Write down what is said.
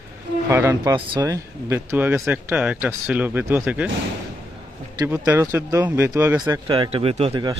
ফারহান 5-6 বেতুয়া গেছে একটা, একটা ছিল বেতুয়া থেকে। টিপু 13-14 বেতুয়া গেছে একটা, একটা বেতুয়া থেকে।